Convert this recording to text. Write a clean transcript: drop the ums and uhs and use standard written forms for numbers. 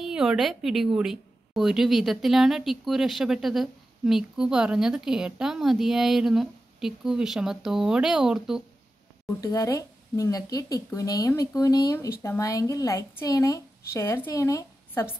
കൈയോടെ പിടികൂടി. ഒരു വിധത്തിലാണ് ടിക്കു രക്ഷപ്പെട്ടത്. മിക്കു പറഞ്ഞത് കേട്ടാ മതിയായിരുന്നു, ടിക്കു വിഷമത്തോടെ ഓർത്തു. കൂട്ടുകാരെ, നിങ്ങൾക്ക് ടിക്കുവിനെയും മിക്കുവിനെയും ഇഷ്ടമായെങ്കിൽ ലൈക്ക് ചെയ്യണേ, ഷെയർ ചെയ്യണേ, സബ്സ്ക്രൈബ്.